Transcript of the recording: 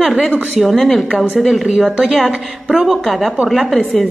Una reducción en el cauce del río Atoyac provocada por la presencia